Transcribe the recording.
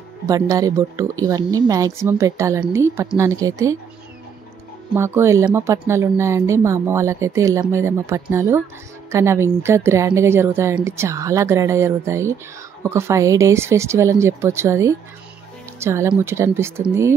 బండారి బొట్టు ఇవన్నీ మ్యాక్సిమం పెట్టాలండి పట్నానికైతే. మాకు ఎల్లమ్మ పట్నాలు ఉన్నాయండి, మా అమ్మ వాళ్ళకైతే ఎల్లమ్మ ఇదమ్మ పట్నాలు. కానీ అవి ఇంకా గ్రాండ్గా జరుగుతాయండి, చాలా గ్రాండ్గా జరుగుతాయి. ఒక 5 డేస్ ఫెస్టివల్ అని చెప్పొచ్చు. అది చాలా ముచ్చట అనిపిస్తుంది.